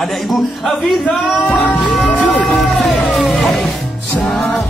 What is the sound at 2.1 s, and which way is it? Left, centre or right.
Music, centre.